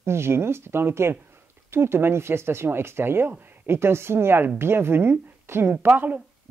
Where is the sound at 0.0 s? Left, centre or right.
Right.